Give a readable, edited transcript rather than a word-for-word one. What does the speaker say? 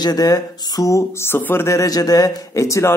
Derecede, su 0 derecede, etil.